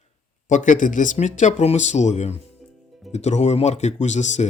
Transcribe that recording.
Пакети для сміття промислові від торгової марки Кузя.